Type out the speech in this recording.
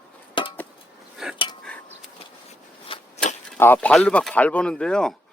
아, 발로 막 밟았는데요.